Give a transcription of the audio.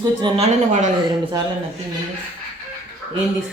వచ్చిన నాడన్న వాడాలి కదా 2 సార్లు. నాకు ముందు ఏం.